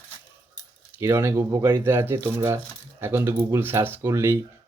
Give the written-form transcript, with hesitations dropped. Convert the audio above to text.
এর অনেক উপকারিতা আছে। তোমরা এখন তো গুগল সার্চ করলেই।